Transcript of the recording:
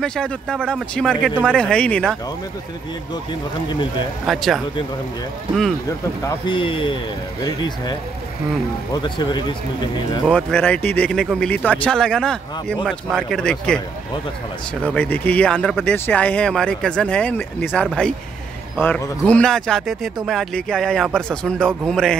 में शायद उतना बड़ा मच्छी मार्केट तुम्हारे है ही नहीं ना? गांव में तो सिर्फ एक दो तीन रकम के मिलते हैं। अच्छा। दो तीन रकम के। इधर तो काफी वेराइटीज है, बहुत अच्छे वेराइटीज मिलते हैं इधर। बहुत वैरायटी देखने को मिली तो अच्छा लगा ना। ये हाँ, बहुत अच्छा लगा, मार्केट देख के। बहुत अच्छा लगा। चलो भाई देखिए, ये आंध्र प्रदेश से आए हैं, हमारे कज़न हैं निसार भाई, और घूमना चाहते थे तो मैं आज लेके आया यहाँ पर ससून डॉक घूम रहे हैं।